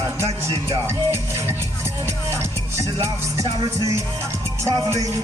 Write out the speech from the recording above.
Nagginda. She loves charity, traveling.